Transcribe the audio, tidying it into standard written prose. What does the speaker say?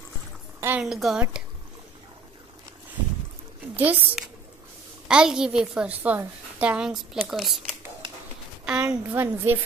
And got this algae wafers for tanks, plecos, and one wafer.